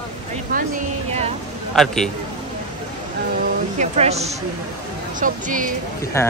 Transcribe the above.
Honey, yeah. আর কি? Here fresh সবজি। হ্যাঁ।